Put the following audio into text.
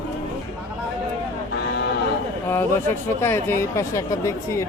দর্শক শ্রোতা, এই যে এই পাশে একটা দেখছি।